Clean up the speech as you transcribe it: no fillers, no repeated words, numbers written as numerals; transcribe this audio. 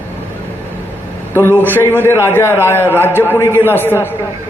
तर लोकशाहीमध्ये राज्य कोणी केलं असतं?